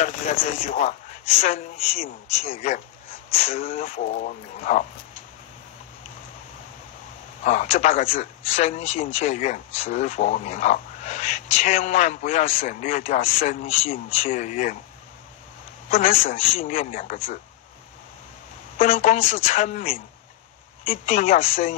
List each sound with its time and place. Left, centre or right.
0.0 s speech: left
2.4 s speech: left
7.4 s speech: left
15.9 s speech: left
18.8 s speech: left